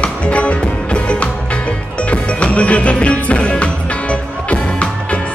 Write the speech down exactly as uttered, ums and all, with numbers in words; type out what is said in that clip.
Cuando yo te pienso.